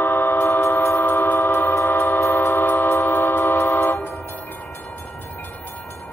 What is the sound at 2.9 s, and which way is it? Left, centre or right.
Music, left.